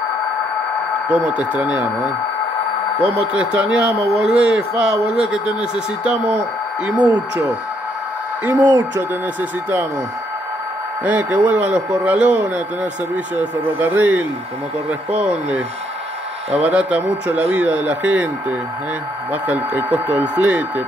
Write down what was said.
¿Cómo te extrañamos, eh? ¿Cómo te extrañamos? Volvé, Fa, volvé que te necesitamos y mucho. Y mucho te necesitamos. Que vuelvan los corralones a tener servicio de ferrocarril, como corresponde. Abarata mucho la vida de la gente, baja el costo del flete.